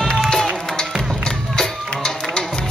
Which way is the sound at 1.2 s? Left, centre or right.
Left.